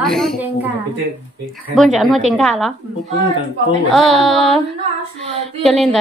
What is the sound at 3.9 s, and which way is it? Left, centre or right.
Speech, centre.